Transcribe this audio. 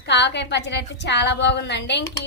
కాకరకాయ పచ్చడి అయితే చాలా బాగుందండి. ఇంక.